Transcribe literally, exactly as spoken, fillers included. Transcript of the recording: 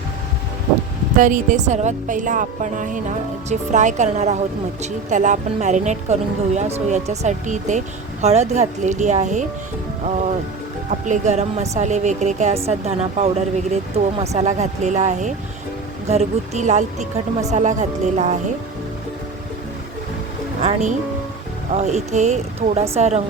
तर इथे सर्वात पहिला आपण आहे ना जे फ्राय करणार आहोत मच्छी, त्याला आपण मॅरिनेट करून घेऊया. सो याच्यासाठी इथे हळद घातलेली आहे, आपले गरम मसाले वगैरे काय असतात, धना पावडर वगैरे तो मसाला घातलेला आहे, घरगुती लाल तिखट मसाला घातलेला आहे आणि इथे थोडासा रंग.